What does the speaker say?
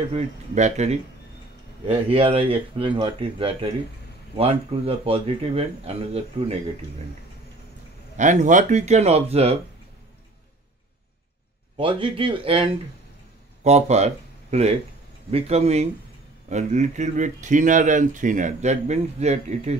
With battery. Here I explain what is battery. One to the positive end, another to negative end. And what we can observe, positive end copper plate becoming a little bit thinner and thinner. That means that it is